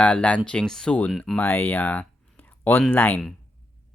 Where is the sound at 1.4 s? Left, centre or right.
Left.